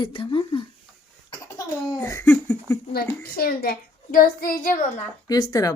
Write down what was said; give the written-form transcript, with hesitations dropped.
Tamam mı? Bak şimdi göstereceğim ona. Göster abla.